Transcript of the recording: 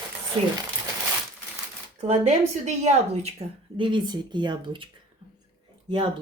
Сир. Кладемо сюди яблучка. Дивіться, які яблучка. Яблучка.